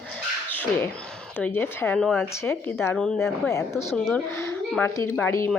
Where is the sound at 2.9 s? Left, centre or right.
Centre.